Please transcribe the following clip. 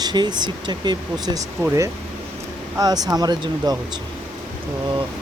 সেই সিডটাকে প্রসেস করে সামারের জন্য দেওয়া হচ্ছে। তো।